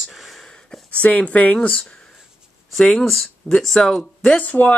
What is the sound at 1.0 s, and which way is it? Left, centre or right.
Speech, left.